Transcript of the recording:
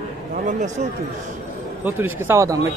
দাম আমরা 34। 34 কি চাওয়া দাম নাকি?